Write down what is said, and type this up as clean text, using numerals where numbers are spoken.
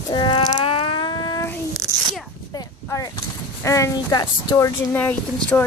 Yeah, bam. Alright. And you got storage in there. You can store.